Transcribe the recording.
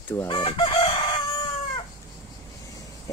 Tua.